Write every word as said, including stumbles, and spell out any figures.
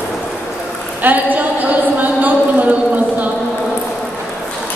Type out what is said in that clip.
Ercan Özmen dört numaralı masa.